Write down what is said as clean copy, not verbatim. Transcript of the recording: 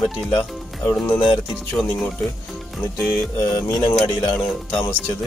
പറ്റിയില്ല. അവിടുന്ന് നേരെ തിരിച്ചു വന്നിങ്ങോട്ട്. എന്നിട്ട് മീനങ്ങാടിയിലാണ് താമസിച്ചത്.